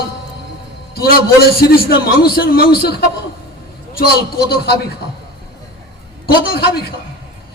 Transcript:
তোরা বলেছিলিস না মানুষের মাংস খাবো, চল কত খাবি খা, কত খাবি খা।